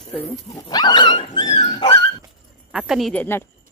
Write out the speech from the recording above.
అక్క నీదే నడు.